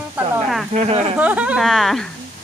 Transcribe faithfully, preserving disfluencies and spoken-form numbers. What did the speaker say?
ตลอด ค่ะ ค่ะ